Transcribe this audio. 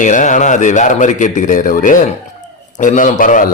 ஆனால் அது வேற மாதிரி கேட்டுக்கிறாரு அவரு. இருந்தாலும் பரவாயில்ல.